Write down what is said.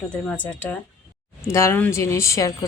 আপনাদের মাঝে একটা দারুণ জিনিস শেয়ার।